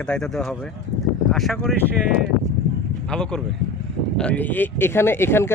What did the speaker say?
দায়িত্ব দেওয়া হবে। আশা করি সে ভালো করবে। এখানকার।